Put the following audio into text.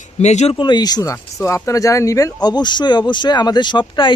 Major কোনো issue না। So আপনারা যারা নেবেন অবশ্যই অবশ্যই আমাদের শপটা।